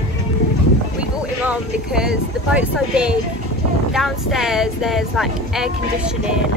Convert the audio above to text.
We brought him on because the boat's so big. Downstairs there's like air conditioning.